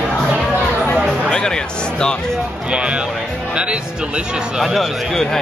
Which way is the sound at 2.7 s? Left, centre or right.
Right.